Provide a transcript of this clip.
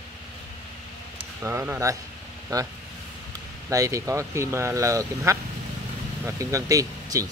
Đó, nó đây. Đây. Đây thì có kim L, kim H và kim găng ti chỉnh.